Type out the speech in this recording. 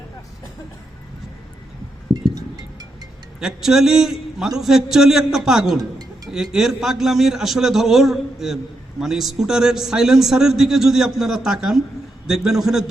Actually মারুফ actually একটা পাগল। এর পাগলামির আসলে ওর মানে স্কুটারের সাইলেন্সারের দিকে যদি আপনারা তাকান, দেখবেন ওখানে।